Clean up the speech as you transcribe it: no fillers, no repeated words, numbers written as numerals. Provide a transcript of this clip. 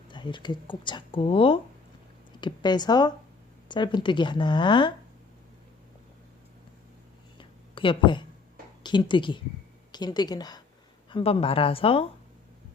자, 이렇게 꼭 잡고 이렇게 빼서 짧은뜨기 하나, 그 옆에 긴뜨기, 긴뜨기는 한번 말아서.